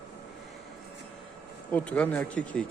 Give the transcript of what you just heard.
Oturan erkek heykeli.